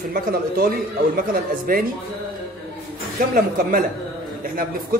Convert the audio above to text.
في المكنه الإيطالي أو المكنه الاسباني كاملة مكملة. إحنا بنفقد.